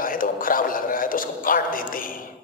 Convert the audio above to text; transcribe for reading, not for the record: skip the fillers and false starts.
है तो वो खराब लग रहा है तो उसको काट देते हैं।